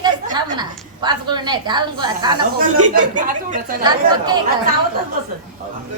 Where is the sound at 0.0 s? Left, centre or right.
Centre.